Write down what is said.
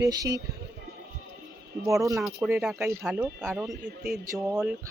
বেশি বড় না করে রাখাই ভালো, কারণ এতে জল।